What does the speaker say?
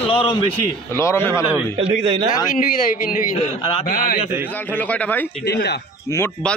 লরম বেশি, লরমে ভালো হবে। ঢুকে যাই না, পিন ঢুকে যাবে, পিন ঢুকে যাবে। আর রেজাল্ট হলো কয়টা ভাই? তিনটা। মোট।